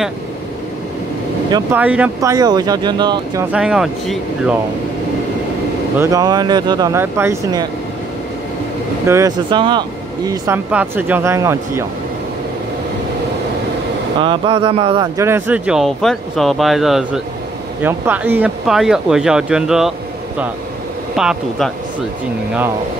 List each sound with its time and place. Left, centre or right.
1.5 s speech: centre
3.5 s speech: centre
5.9 s speech: centre
9.0 s speech: centre
14.2 s speech: centre
21.2 s speech: centre